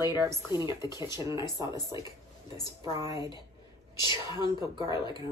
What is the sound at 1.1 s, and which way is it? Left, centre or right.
Speech, centre.